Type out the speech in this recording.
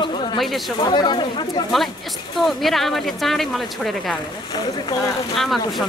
मैले मलाई यस्तो मेरो आमाले चाँडै मलाई छोडेर गयो आमाको।